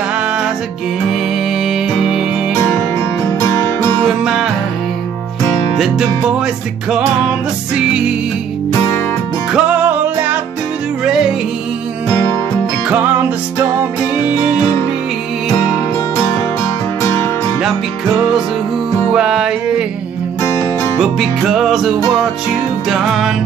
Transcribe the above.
Rise again. Who am I that the voice that calmed the sea will call out through the rain and calm the storm in me? Not because of who I am, but because of what you've done.